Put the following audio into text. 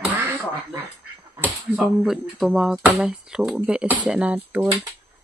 Gumboot puma ka la lhuh behseh na tol.